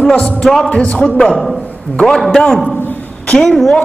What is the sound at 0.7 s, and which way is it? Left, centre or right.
A woman's voice, left.